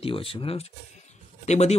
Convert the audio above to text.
હોય છે, બરાબર છે? તે બધી.